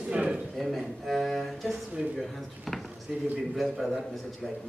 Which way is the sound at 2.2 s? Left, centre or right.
Centre.